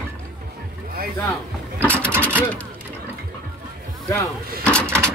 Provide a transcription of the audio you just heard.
Down. Down.